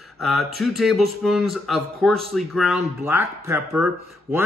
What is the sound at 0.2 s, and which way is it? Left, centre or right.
Speech, centre.